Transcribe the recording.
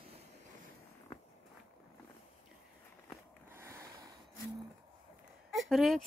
Рекс.